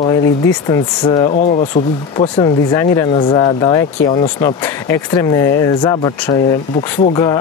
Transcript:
Ili distance olova su posebno dizajnirana za daleke, odnosno ekstremne zabačaje. Zbog svog